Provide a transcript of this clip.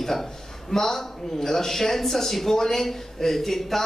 Ma la scienza si pone tentando.